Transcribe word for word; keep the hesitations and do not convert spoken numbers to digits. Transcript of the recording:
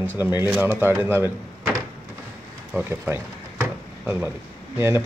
മനസ്സിലായി, മേളിൽ നിന്നാണോ താഴെ നിന്നാണ് വരുന്നത്? ഓക്കെ, ഫൈൻ, അത് മതി. ഇനി അതിനെ.